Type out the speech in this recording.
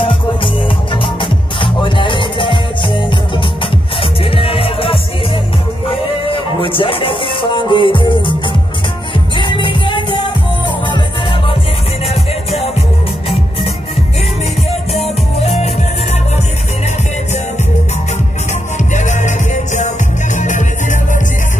Muchaka kiwango. Give me ketchup, mapenzi lako chips na ketchup. Give me ketchup, penzi lako chips na ketchup. Njagala ketchup, penzi lako chips.